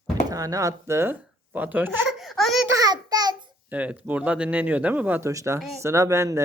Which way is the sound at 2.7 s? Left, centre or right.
Right.